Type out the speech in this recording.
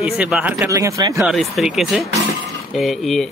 इसे बाहर कर लेंगे फ्रेंड, और इस तरीके से ये।